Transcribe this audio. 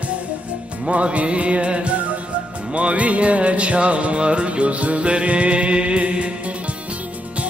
Maviye, maviye çağlar gözleri.